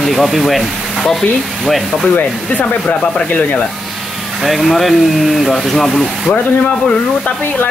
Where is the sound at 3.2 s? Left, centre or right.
Left.